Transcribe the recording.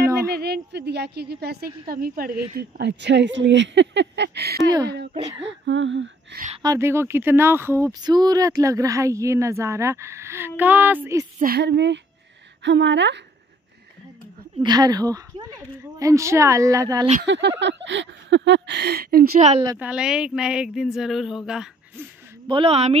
मैंने रेंट पे दिया क्योंकि पैसे की कमी पड़ गई थी। अच्छा, इसलिए। हाँ। और देखो कितना खूबसूरत लग रहा है ये नज़ारा। काश इस शहर में हमारा घर हो। इंशाअल्लाह ताला, इंशाअल्लाह ताला एक ना एक दिन ज़रूर होगा। बोलो आमीन।